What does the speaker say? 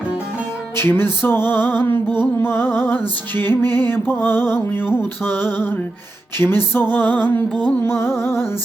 Kimi soğan bulmaz, kimi bal yutar. Kimi soğan bulmaz.